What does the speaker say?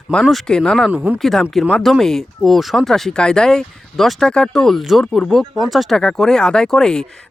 মানুষকে নানান হুমকি ধামকির মাধ্যমে ও সন্ত্রাসী কায়দায় 10 টাকার টোল জোরপূর্বক 50 টাকা করে আদায় করে।